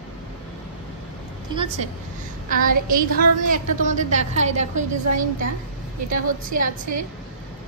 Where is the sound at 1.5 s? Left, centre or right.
Centre.